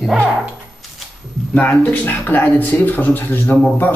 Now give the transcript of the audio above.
ما عندكش الحق العدد السالب تخرجوا تحت الجذر المربع.